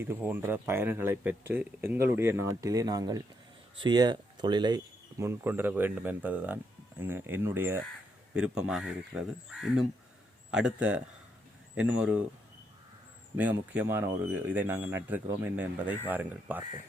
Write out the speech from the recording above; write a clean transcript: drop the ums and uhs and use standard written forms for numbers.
இது போன்ற பயன்களை பெற்று எங்களுடைய நாட்டிலே நாங்கள் சுய தொழிலை முன்கொண்டு வேண்டும் என்பதுதான் என்னுடைய விருப்பமாக இருக்கிறது. இன்னும் அடுத்த இன்னும் ஒரு மிக முக்கியமான ஒரு இதை நாங்கள் நட்டிருக்கிறோம். என்ன என்பதை வாருங்கள் பார்ப்போம்.